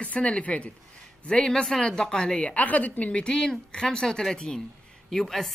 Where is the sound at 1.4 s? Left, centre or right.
Centre.